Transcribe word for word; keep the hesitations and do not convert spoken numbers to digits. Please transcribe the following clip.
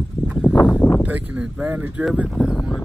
Taking advantage of it. I wanna